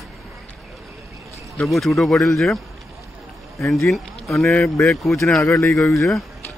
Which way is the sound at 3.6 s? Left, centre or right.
Centre.